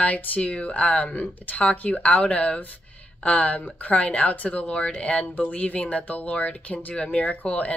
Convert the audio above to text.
To talk you out of crying out to the Lord and believing that the Lord can do a miracle.